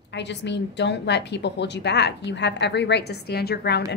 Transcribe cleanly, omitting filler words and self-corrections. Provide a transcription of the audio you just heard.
I just mean don't let people hold you back. You have every right to stand your ground and